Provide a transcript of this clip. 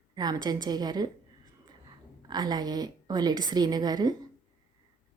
రామచంచయ్య గారు, అలాగే వలేటి శ్రీను గారు.